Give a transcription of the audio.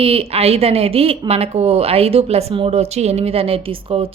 5 అనేది మనకు 5 + 3 వచ్చి 8 అనేది తీసుకోవచ్చు.